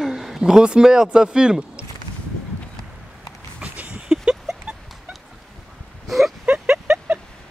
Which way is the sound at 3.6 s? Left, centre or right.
Right.